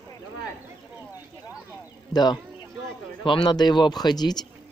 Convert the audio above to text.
Да. Вам надо его обходить.